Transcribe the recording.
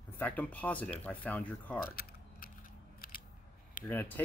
In fact, I'm positive I found your card. You're going to take